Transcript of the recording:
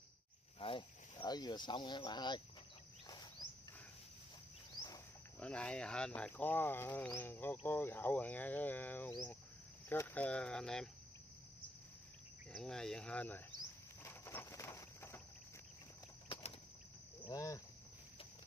Đây, ở vừa xong nha các bạn ơi. Bữa nay hên là có gạo rồi nha các anh em. Hiện nay vẫn hên rồi.